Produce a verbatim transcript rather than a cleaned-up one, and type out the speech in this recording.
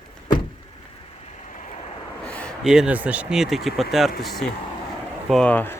Є незначні такі потертості по.